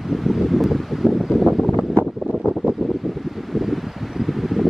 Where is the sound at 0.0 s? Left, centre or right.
Centre.